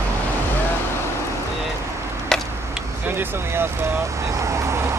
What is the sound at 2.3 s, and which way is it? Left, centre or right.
Tick-tock, centre.